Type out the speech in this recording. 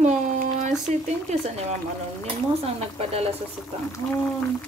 Si thank you sa ni Ma'am Anonymous ang nagpadala sa sutanghon.